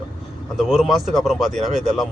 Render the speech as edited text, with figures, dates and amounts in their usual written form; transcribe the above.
அந்த ஒரு மாதத்துக்கு அப்புறம் பார்த்தீங்கன்னாக்கா இதெல்லாம்.